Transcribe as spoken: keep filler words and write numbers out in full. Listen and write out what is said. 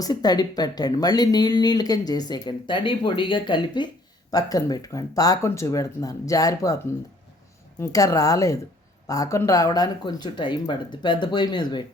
తడిపి పెట్టండి. మళ్ళీ నీళ్ళు నీళ్ళు కింద చేసేయకండి. తడి పొడిగా కలిపి పక్కన పెట్టుకోండి. పాకం చూపెడుతున్నాను, జారిపోతుంది, ఇంకా రాలేదు. పాకం రావడానికి కొంచెం టైం పడుద్ది. పెద్ద పొయ్యి మీద పెట్టు.